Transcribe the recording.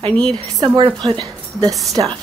I need somewhere to put this stuff.